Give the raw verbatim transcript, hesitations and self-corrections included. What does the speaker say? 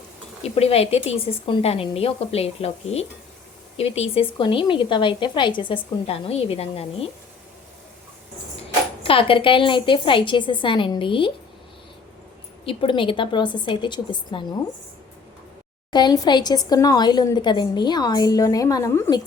ఇప్పుడు ఇవైతే తీసేసుకుంటానండి ఒక ప్లేట్లోకి. ఇవి తీసేసుకొని మిగతావైతే ఫ్రై చేసేసుకుంటాను ఈ విధంగానే. కాకరకాయలను అయితే ఫ్రై చేసేసానండి. ఇప్పుడు మిగతా ప్రాసెస్ అయితే చూపిస్తున్నాను. కాయలు ఫ్రై చేసుకున్న ఆయిల్ ఉంది కదండి, ఆయిల్లోనే మనం మిక్స్.